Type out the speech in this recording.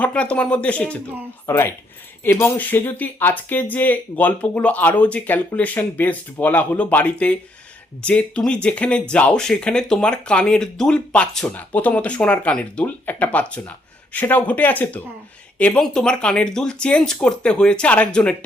ঘটনা তোমার মধ্যে এসেছে তো? হ্যাঁ। রাইট। এবং সে যদি আজকে যে গল্পগুলো আরও যে ক্যালকুলেশন বেসড বলা হলো, বাড়িতে যে তুমি যেখানে যাও সেখানে তোমার কানের দুল পাচ্ছ না, প্রথমত সোনার কানের দুল একটা পাচ্ছ না, সেটাও ঘটে আছে তো? হ্যাঁ। এবং তোমার কানের দুল চেঞ্জ করতে হয়েছে আরেকজনের।